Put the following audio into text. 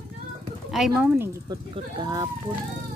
Ay, mao man ning gikutkot kahapon.